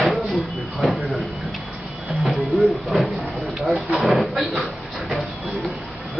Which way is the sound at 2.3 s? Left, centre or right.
Centre.